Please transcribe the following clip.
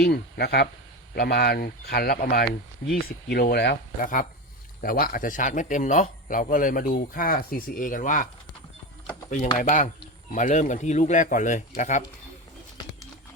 วิ่งนะครับ ประมาณคันละประมาณ 20 กิโลแล้วนะครับ แต่ว่าอาจจะชาร์จไม่เต็มเนาะเราก็เลยมาดูค่า CCA กันว่า เป็นยังไงบ้าง มาเริ่มกันที่ลูกแรกก่อนเลยนะครับ